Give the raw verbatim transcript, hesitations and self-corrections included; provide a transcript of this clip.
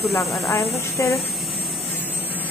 Zu lang an einer Stelle.